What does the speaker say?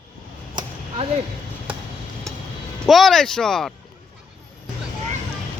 What a shot!